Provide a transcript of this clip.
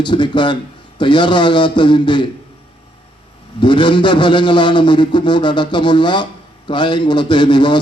നിൽക്കാൻ തയ്യാറാകാത്തതിന്റെ ദുരന്ത ഫലങ്ങളാണ് മുരുക്കുമൂടടക്കമുള്ള കായംകുളത്തെ.